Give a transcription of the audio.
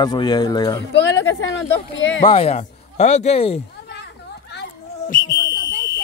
Eso ya es ilegal. Ponga lo que sea en los dos pies. Vaya, ok.